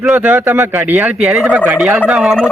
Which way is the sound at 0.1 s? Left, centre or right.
Centre.